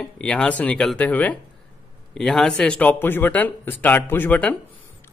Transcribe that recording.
यहाँ से निकलते हुए यहाँ से stop push button, start push button।